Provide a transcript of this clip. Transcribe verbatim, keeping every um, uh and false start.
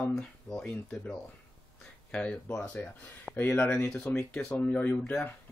Var inte bra, kan jag bara säga. Jag gillar den inte så mycket som jag gjorde.